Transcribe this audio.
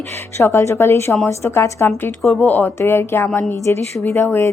সকাল সকাল এই সমস্ত কাজ কমপ্লিট করব অতই আর কি আমার নিজেরই সুবিধা হয়ে।